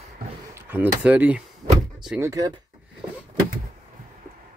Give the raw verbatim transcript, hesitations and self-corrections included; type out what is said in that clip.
hundred thirty single cab.